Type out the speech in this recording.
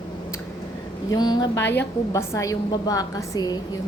Yung abaya ko, basa yung baba kasi yung